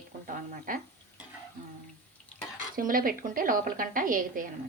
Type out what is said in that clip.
పెట్టుకుంటాం అనమాట. సిమ్లో పెట్టుకుంటే లోపలికంటా ఏగుతాయి అనమాట.